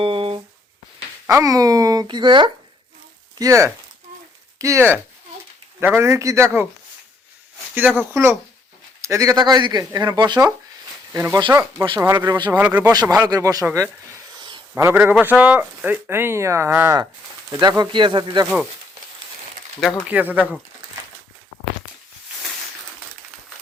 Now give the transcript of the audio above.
আম্মু কি গয়া কি কি দেখো দেখি, কি দেখো, কি দেখো, খুলো, এদিকে তাকাও, এদিকে, এখানে বসো, এখানে বসো, বসো, ভালো করে বসো, ভালো করে বসো, ভালো করে বসো, ওকে ভালো করে বসো। এই এই হ্যাঁ, দেখো কি আছে, তুই দেখো, দেখো কি আছে, দেখো।